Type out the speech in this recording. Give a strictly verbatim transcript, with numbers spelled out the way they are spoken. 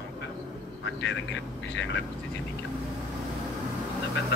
നമുക്ക് മറ്റേതെങ്കിലും വിഷയങ്ങളെക്കുറിച്ച് ചിന്തിക്കാം. ഇന്നിപ്പോൾ എന്താ?